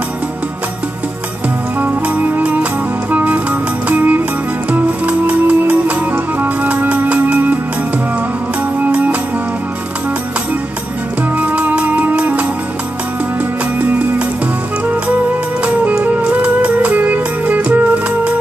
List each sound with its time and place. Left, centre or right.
1.8 s music: right
8.8 s music: right
11.3 s music: right
13.7 s music: right
15.6 s music: right